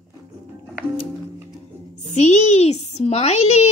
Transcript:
C, smiley.